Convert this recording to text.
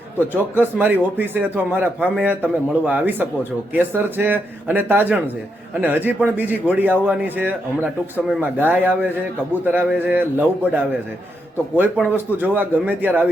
તો ચોક્કસ મારી ઓફિસે અથવા મારા ફાર્મે તમે મળવા આવી શકો છો. કેસર છે અને તાજણ છે અને હજી પણ બીજી ઘોડી આવવાની છે. હમણાં ટૂંક સમયમાં ગાય આવે છે, કબૂતર આવે છે, લવબર્ડ આવે છે. તો કોઈ પણ વસ્તુ જોવા ગમે ત્યારે આવી.